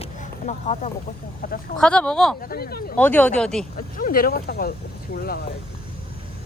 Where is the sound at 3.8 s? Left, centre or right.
Left.